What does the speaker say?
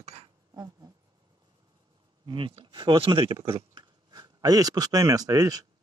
Ага. Вот смотрите, покажу. А есть пустое место, видишь?